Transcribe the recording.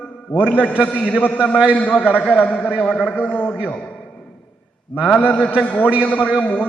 1,28,000 രൂപ കടക്കാരാ. നിങ്ങൾക്കറിയാം, ആ കണക്ക് നിങ്ങൾ നോക്കിയോ? 4.5 ലക്ഷം കോടി എന്ന് പറയുമ്പോൾ.